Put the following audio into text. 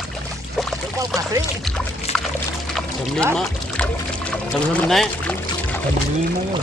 Jam 5. Jam 5 naik. Jam 5.